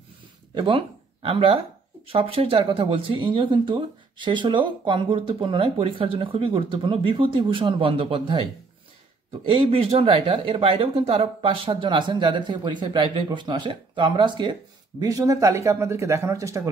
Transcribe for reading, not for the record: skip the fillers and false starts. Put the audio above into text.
এবং আমরা সবশেষ যার কথা বলছি, ইনিও কিন্তু শেষ হলেও কম গুরুত্বপূর্ণ নয়, পরীক্ষার জন্য খুবই গুরুত্বপূর্ণ, বিভূতিভূষণ বন্দ্যোপাধ্যায়। তো এই 20 জন রাইটার, এর বাইরেও কিন্তু আরো 5-7 জন আছেন যাদের থেকে পরীক্ষায় প্রায় প্রায় প্রশ্ন আসে। তো আমরা আজকে 20 জনের তালিকা আপনাদেরকে দেখানোর চেষ্টা করলাম।